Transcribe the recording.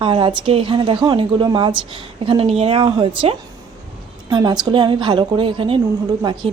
আর আজকে এখানে দেখো অনেকগুলো মাছ এখানে নিয়ে নেওয়া হয়েছে। আর মাছগুলো আমি ভালো করে এখানে নুন হলুদ মাখিয়ে।